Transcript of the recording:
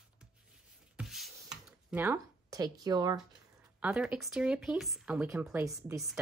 Now take your other exterior piece and we can place this.